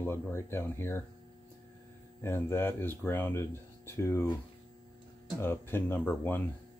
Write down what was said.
Lug right down here, and that is grounded to pin number 1.